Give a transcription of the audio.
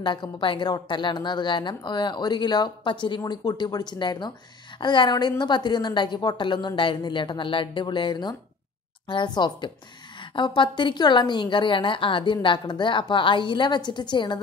ഉണ്ടാക്കുമ്പോൾ ഭയങ്കര ഒട്ടലാണെന്ന്. അത് കാരണം 1 കിലോ പച്ചരിയും കൂടി കൂട്ടി പൊടിച്ചിട്ടുണ്ടായിരുന്നു. അത് കാരണം കൊണ്ട് ഇന്ന് പത്തിരി ഒന്നും ഉണ്ടാക്കിയപ്പോൾ ഒട്ടലൊന്നും ഉണ്ടായിരുന്നില്ല കേട്ടോ. നല്ല അടിപൊളിയായിരുന്നു, നല്ല സോഫ്റ്റ്. അപ്പോൾ പത്തിരിക്കുള്ള മീൻകറിയാണ് ആദ്യം ഉണ്ടാക്കുന്നത്. അപ്പോൾ അയില വെച്ചിട്ട് ചെയ്യണത്.